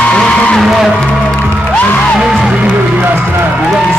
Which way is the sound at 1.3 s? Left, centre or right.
Centre.